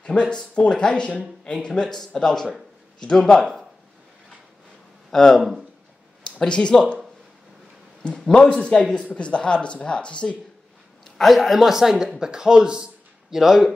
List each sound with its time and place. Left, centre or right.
0.0 s speech: centre
5.1 s speech: centre
6.4 s speech: centre
8.3 s speech: centre
11.1 s speech: centre
13.3 s speech: centre